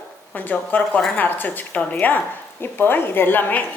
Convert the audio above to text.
கொஞ்சம் கொர கொரன்னு அரைச்சி வச்சுக்கிட்டோம் இல்லையா? இப்போ இது எல்லாமே.